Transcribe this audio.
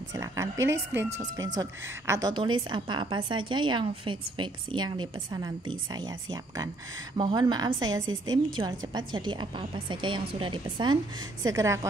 Silakan pilih screenshot atau tulis apa-apa saja yang fix-fix yang dipesan, nanti saya siapkan. Mohon maaf, saya sistem jual cepat, jadi apa-apa saja yang sudah dipesan segera.